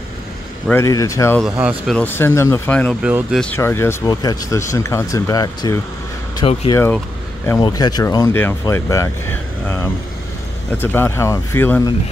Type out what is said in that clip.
Ready to tell the hospital, send them the final bill, discharge us, we'll catch the Shinkansen back to Tokyo, and we'll catch our own damn flight back. That's about how I'm feeling.